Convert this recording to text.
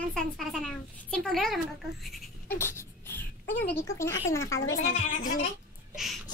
Nonsense para sa now. Simple girl ra man ko. Uy, lagi ko kina ako'y mga followers na.